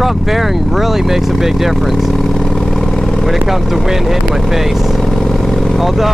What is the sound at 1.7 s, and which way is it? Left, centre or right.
Vehicle, centre.